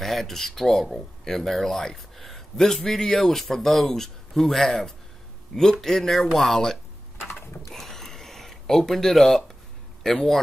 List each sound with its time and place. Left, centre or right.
0.0 s a man's voice: centre
7.7 s a sound: centre
10.0 s a man's voice: centre